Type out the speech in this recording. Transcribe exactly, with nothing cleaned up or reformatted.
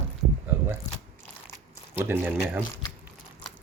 เอาลงมา กดเนียนๆไหมครับ